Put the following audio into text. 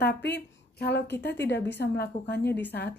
Tapi kalau kita tidak bisa melakukannya di saat